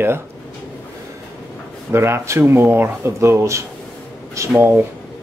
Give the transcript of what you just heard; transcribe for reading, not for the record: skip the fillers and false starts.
There are two more of those small